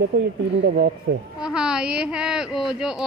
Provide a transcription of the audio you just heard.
देखो ये टीन का बॉक्स है। हाँ, ये है वो जो।